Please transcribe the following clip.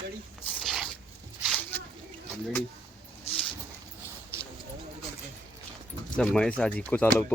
तर महेश आज इको चालवतो.